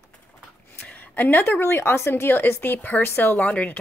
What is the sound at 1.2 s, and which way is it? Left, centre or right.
Speech, left.